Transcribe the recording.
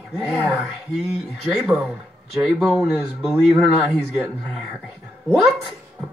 Yeah. J-Bone. J-Bone is, believe it or not, he's getting married. What?